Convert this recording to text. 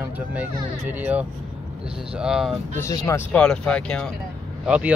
Of making this video. This is my Spotify account. I'll be